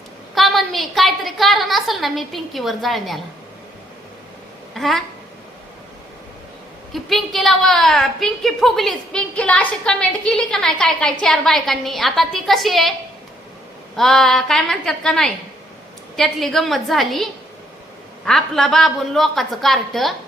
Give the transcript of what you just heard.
का म्हण मी काहीतरी कारण असेल ना मी पिंकीवर जाळण्याला. हा, की पिंकीला पिंकी फुगलीच, पिंकीला अशी कमेंट केली का नाही काय काय चार बायकांनी. आता ती कशी आहे, काय म्हणतात का नाही, त्यातली गंमत झाली. आपला बाबून लोकाचं कार्ट.